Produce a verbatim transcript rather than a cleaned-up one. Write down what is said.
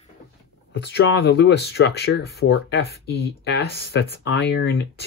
Let's draw the Lewis structure for F E S, that's iron.